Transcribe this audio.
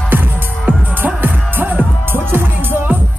Hey, hey, put your wings up.